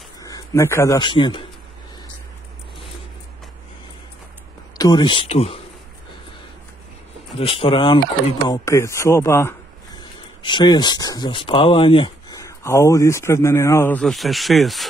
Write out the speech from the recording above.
Nekadašnjem turistu, restoranu koji je imao 5 soba, 6 za spavanje, a ovdje ispred mene nalaze se 6.